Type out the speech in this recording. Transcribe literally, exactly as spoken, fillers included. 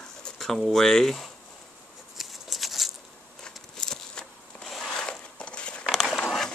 Come away.